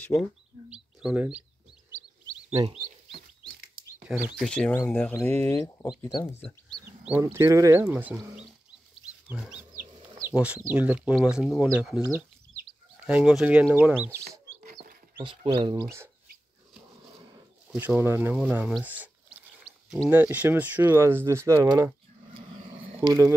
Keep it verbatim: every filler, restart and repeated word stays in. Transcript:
Bormi? Solaylik. Mang. Korobkacha mana bunday qilib olib ketamizda. Olib teraveray hammasini. Mana. Bosib o'ldirib qo'ymasin deb olyapmiz-da. Yangi ochilgandan olamiz. Bosib qo'yadi bo'lmasa. Ko'choqlarni ham olamiz. Endi ishimiz shu, aziz do'stlar, mana qo'limiz.